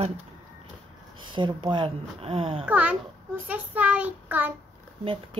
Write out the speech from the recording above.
Fen pwan, Kon, use sani kon. Met.